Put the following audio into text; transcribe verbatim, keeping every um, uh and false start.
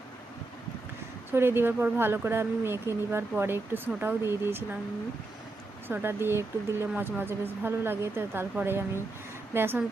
ছড়িয়ে দেওয়ার পর ভালো করে আমি মেখে নিবার পরে একটু সোঁটাও দিয়ে দিয়েছিলাম। সোঁটা দিয়ে একটু দিলে মচমচে বেশ ভালো লাগে। তো তারপরে আমি বেসন।